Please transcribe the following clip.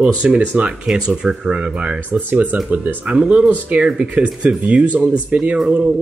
Well, assuming it's not canceled for coronavirus. Let's see what's up with this. I'm a little scared because the views on this video are a little